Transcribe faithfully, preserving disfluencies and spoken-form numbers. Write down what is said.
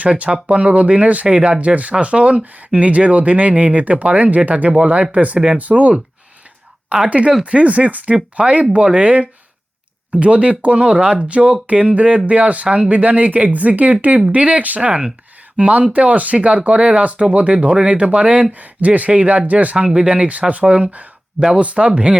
ছাপ্পান্নর অধীনে সেই রাজ্যের শাসন নিজের অধীনে নিয়ে নিতে পারেন, যেটাকে বলা হয় President's Rule। Article three sixty five বলে, যদি কোনো রাজ্য কেন্দ্রের দেওয়া সাংবিধানিক এক্সিকিউটিভ ডিরেকশন মানতে অস্বীকার করে, রাষ্ট্রপতি ধরে নিতে পারেন যে সেই রাজ্যের সাংবিধানিক শাসন ব্যবস্থা ভেঙে।